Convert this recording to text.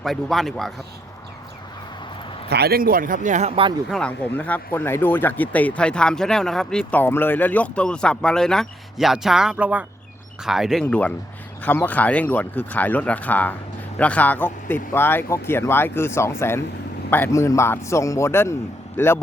ไปดูบ้านดีกว่าครับ ขายเร่งด่วนครับเนี่ยฮะบ้านอยู่ข้างหลังผมนะครับ คนไหนดูจากกิติไทยไทม์ชาแนลนะครับ รีบต่อมาเลยแล้วยกโทรศัพท์มาเลยนะ อย่าช้าเพราะว่า ขายเร่งด่วนคำว่าขายเร่งด่วนคือขายลดราคา ราคาก็ติดไว้ก็เขียนไว้คือ 280,000 บาททรงโมเดิร์นแล้ว